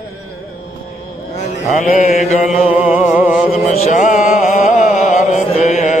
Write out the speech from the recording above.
עלי גלות משרתי.